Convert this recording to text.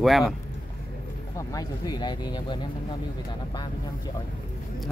Của em à? Tác phẩm May Chiếu Thủy này thì nhà vườn em đang giao lưu với giá là 35 triệu anh.